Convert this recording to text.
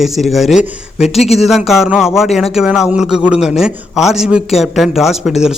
பேசியிருக்காரு. வெற்றிக்கு இதுதான் காரணம், அவார்டு எனக்கு வேணாம் அவங்களுக்கு கொடுங்கன்னு ஆர்சிபி கேப்டன் ராஜ் பட்டிதார்.